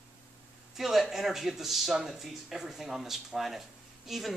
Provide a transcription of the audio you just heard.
Feel that energy of the sun that feeds everything on this planet, even